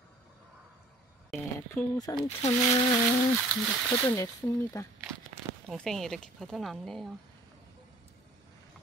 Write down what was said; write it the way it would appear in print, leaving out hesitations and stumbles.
네, 풍선초는 이제 걷어냈습니다. 동생이 이렇게 걷어놨네요.